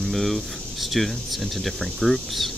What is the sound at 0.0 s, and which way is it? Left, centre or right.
Speech, centre.